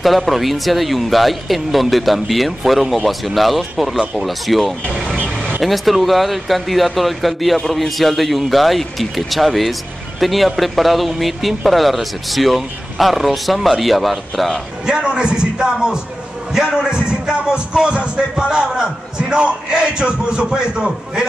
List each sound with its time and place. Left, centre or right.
0.0 s speech: centre
4.0 s speech: centre
4.3 s speech: centre
14.9 s a man's voice: centre